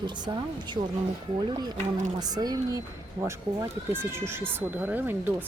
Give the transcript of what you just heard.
Кільця в чорному кольорі, вони масивні, важкуваті, 1600 гривень, досить.